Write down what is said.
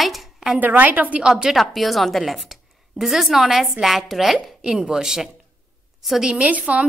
And the right of the object appears on the left. This is known as lateral inversion. So the image formed